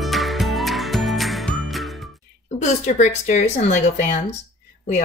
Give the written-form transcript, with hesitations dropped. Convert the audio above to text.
Booster Bricksters and Lego fans, we